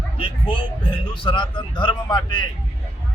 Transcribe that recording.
જે ખૂબ હિન્દુ સનાતન ધર્મ માટે.